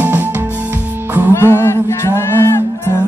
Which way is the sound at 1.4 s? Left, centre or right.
Left.